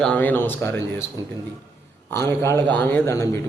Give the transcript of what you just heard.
ఆమె నమస్కారం చేసుకుంటుంది, ఆమె కాళ్ళకి ఆమె దండం పెట్టు.